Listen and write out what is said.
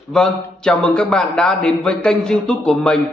Vâng, chào mừng các bạn đã đến với kênh YouTube của mình.